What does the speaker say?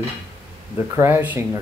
The crashing